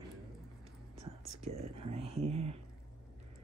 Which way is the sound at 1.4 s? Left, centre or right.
Centre.